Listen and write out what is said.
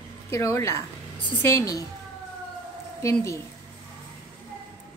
Granola, 수세미, 밴디.